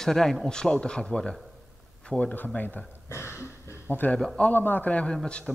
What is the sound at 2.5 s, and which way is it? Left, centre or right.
Speech, left.